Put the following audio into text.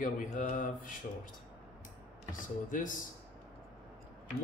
Here we have short. So this.